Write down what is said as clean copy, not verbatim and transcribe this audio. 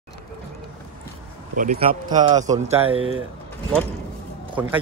สวัสดีครับ ถ้าสนใจ รถ ขนข